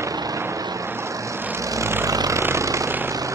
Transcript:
(no speech)